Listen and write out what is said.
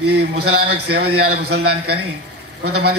ఈ ముసలామెకు సేవ చేయాలి ముసలిదానికని కొంతమంది.